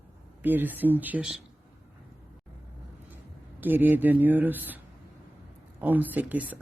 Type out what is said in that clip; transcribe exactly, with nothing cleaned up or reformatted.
Bir zincir. Geriye dönüyoruz. on sekiz.